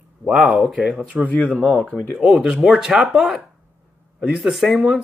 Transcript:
Wow, okay, let's review them all. Can we do... Oh, there's more chatbot? Are these the same ones?